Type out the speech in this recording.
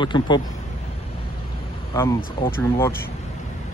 Pelican Pub and Altrincham Lodge.